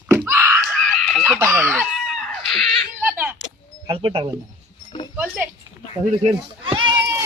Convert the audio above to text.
खालपट टाकला, खालपट टाकला ना. कसं खेळ.